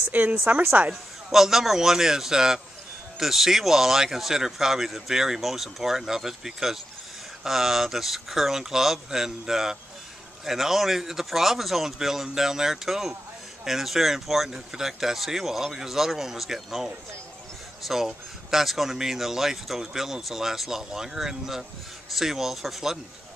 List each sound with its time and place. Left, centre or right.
0.1 s a woman's voice: right
1.3 s speech: centre